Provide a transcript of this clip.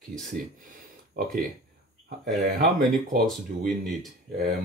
Kissi. Okay, how many cogs do we need?